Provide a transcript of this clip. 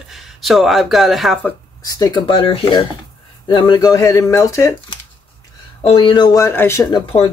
So I've got a half a stick of butter here. And I'm going to go ahead and melt it. Oh, you know what? I shouldn't have poured